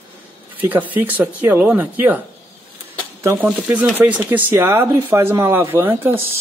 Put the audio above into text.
Fica fixo aqui a lona, aqui, ó. Então, quando tu pisa no freio, isso aqui se abre, faz uma alavanca.